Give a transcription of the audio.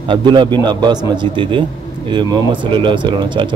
Abdullah bin Abbas மஸ்ஜித் இது. இது முகமது ஸல்லல்லாஹு அலைஹி வஸல்லம் சாச்சா.